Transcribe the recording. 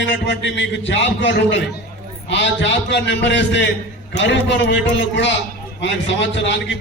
అయినటువంటి మీకు job card ఉంటుంది. ఆ job card number వేస్తే కరువు పని పోయేటోళ్ళకు కూడా మనకు సంవత్సరానికి.